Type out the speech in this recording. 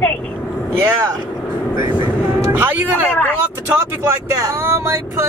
Yeah. How you gonna go off the topic like that? Oh, my.